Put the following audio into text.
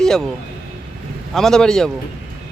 যাবো, আমাদের বাড়ি যাবো।